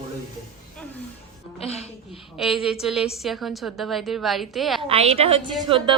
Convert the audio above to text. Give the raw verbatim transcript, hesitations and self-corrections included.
এই যে চলে এসেছি এখন ছোদ্দা ভাইদের বাড়িতে। আর এটা হচ্ছে ছোদ্দা।